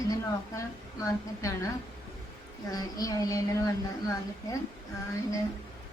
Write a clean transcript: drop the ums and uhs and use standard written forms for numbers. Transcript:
ഇത് ലോക്കൽ മാർക്കറ്റാണ്. ഈ ഐലൈനർ വാങ്ങിയിട്ട് ഇത്.